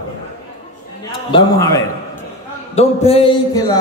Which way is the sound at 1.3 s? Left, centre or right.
Centre.